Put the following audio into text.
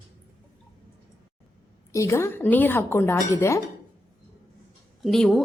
ಈಗ ನೀರು ಹಾಕ್ಕೊಂಡಾಗಿದೆ. ನೀವು.